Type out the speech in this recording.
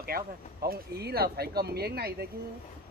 Kéo thôi. Không, ý là phải cầm miếng này thôi chứ.